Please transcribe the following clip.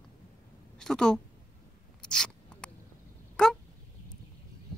Stoetel. Kom.